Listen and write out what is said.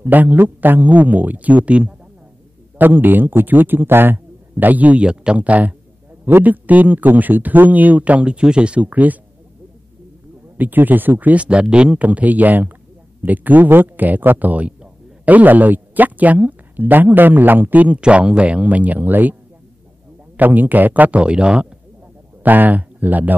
Đang lúc ta ngu muội chưa tin, ân điển của Chúa chúng ta đã dư dật trong ta, với đức tin cùng sự thương yêu trong Đức Chúa Giêsu Christ. Đức Chúa Giêsu Christ đã đến trong thế gian để cứu vớt kẻ có tội. Ấy là lời chắc chắn, đáng đem lòng tin trọn vẹn mà nhận lấy. Trong những kẻ có tội đó, ta là đầu.